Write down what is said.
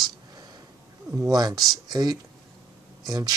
Lengths, 8 inch.